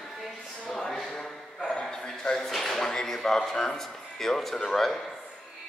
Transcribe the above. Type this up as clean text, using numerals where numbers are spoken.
Thank you so much. Three types of 180 about turns, heel to the right.